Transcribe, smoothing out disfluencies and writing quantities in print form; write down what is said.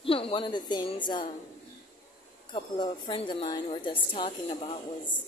One of the things a couple of friends of mine were just talking about was